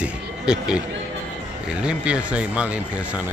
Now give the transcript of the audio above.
Y limpieza y más limpieza.